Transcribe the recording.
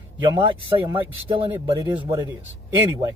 You might say I might be stealing it, but it is what it is. Anyway.